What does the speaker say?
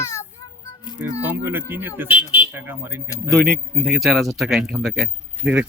কম করলে 3 থেকে 4 হাজার টাকা আমার ইনকাম। দৈনিক 3 থেকে 4 হাজার টাকা ইনকাম থাকে।